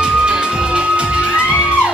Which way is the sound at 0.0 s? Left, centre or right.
Right.